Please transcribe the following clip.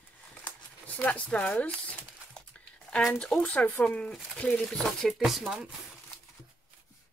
So that's those. And also from Clearly Besotted this month,